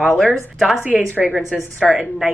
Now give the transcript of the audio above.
Dossier's fragrances start at